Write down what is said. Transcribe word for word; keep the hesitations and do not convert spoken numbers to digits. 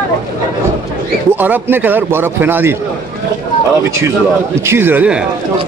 Bu Arap ne kadar? Bu Arap fena değil. Arap iki yüz lira abi. iki yüz lira değil mi?